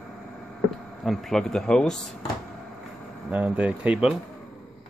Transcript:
Unplug the hose and the cable.